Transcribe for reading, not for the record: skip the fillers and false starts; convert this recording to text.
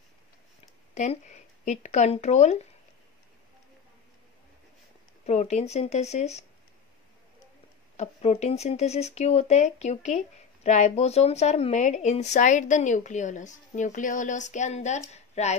Then it control protein synthesis. अब protein synthesis क्यों होते हैं? क्योंकि ribosomes are made inside the nucleolus. Nucleolus के अंदर।